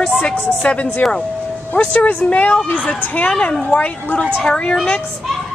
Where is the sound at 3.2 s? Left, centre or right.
Centre.